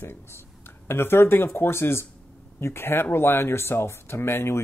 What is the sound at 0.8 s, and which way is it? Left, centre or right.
Speech, left.